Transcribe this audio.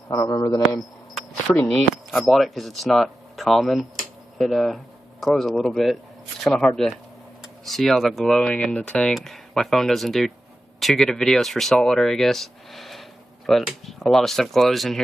I don't remember the name. It's pretty neat. I bought it because it's not common. It glows a little bit. It's kind of hard to see all the glowing in the tank. My phone doesn't do too good of videos for saltwater, I guess. But a lot of stuff glows in here.